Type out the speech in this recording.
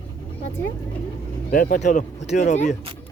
Batıyor. Ver pati oğlum. Pati ver abiye.